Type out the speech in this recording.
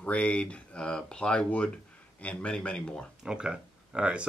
Grade, plywood, and many, many more. Okay. All right.